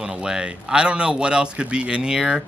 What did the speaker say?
one away. I don't know what else could be in here.